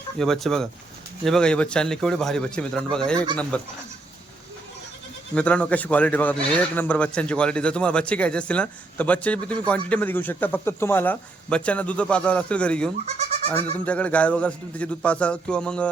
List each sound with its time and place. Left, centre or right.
0.2 s speech: centre
5.3 s speech: centre
13.1 s goat: right
13.7 s speech: centre